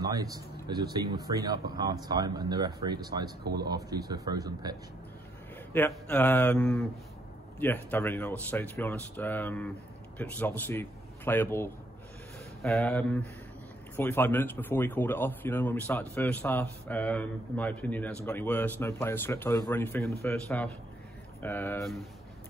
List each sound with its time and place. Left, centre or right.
0.0 s speech: centre
5.7 s a man's voice: centre